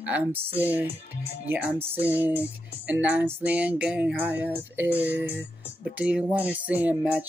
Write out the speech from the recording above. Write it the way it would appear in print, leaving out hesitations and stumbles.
I'm sick, yeah, I'm sick, and honestly I'm getting high of it. But do you wanna see a match?